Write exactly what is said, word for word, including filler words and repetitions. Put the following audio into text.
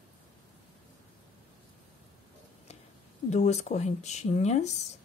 Duas correntinhas.